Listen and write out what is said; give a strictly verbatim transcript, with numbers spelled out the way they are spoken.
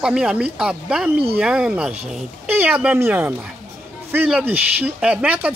Pra minha amiga, a Damiana, gente. Quem é a Damiana? Filha de Chi, é neta de